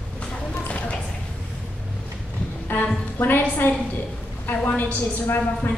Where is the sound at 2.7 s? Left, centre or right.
Left.